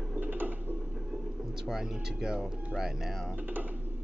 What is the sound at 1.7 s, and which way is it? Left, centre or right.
Speech, centre.